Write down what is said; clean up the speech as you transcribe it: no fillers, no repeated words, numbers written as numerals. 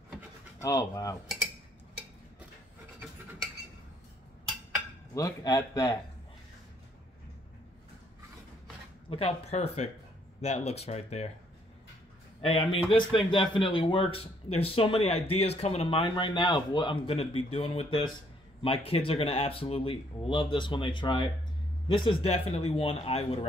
Oh, wow. Look at that. Look how perfect that looks right there. Hey, I mean, this thing definitely works. There's so many ideas coming to mind right now of what I'm going to be doing with this. My kids are going to absolutely love this when they try it. This is definitely one I would recommend.